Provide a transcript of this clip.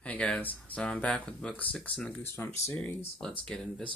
Hey guys, so I'm back with book 6 in the Goosebumps series, Let's Get Invisible.